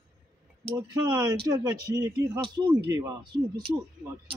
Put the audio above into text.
我看这个琴给他送给吧，送不送？我看。